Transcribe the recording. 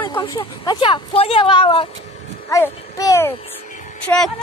Komšija, Kaća, podjela, ajde, 5, 4.